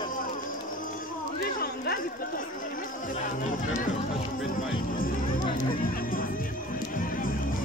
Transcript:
Skoro Pepe, sad ću biti majka.